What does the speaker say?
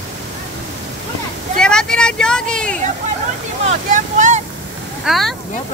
Se va a tirar Yogi. ¿Quién fue el último? ¿Quién fue? ¿Ah?